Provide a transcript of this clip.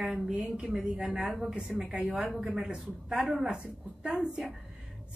Bien, que me digan algo, que se me cayó algo, que me resultaron las circunstancias.